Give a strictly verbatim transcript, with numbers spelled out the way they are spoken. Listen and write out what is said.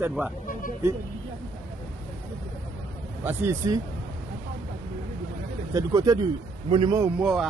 Cette voie. Et voici ici, c'est du côté du monument aux morts.